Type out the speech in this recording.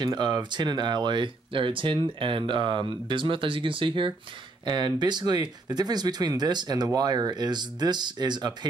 Of tin and alloy, or tin and bismuth, as you can see here. And basically, the difference between this and the wire is this is a